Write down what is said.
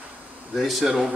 They said over.